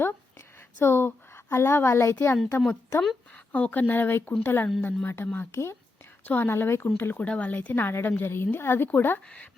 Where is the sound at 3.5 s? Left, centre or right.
Left.